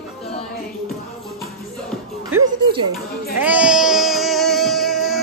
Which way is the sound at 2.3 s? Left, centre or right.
Centre.